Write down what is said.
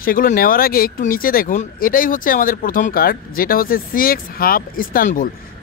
সেগুলো নেওয়ার আগে একটু নিচে দেখুন, এটাই হচ্ছে আমাদের প্রথম কার্ড, যেটা হচ্ছে সিএক্স হাব ইস্তানবুল।